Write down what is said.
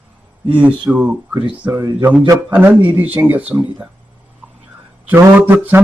예수 그리스도를 영접하는 일이 생겼습니다. 조덕삼.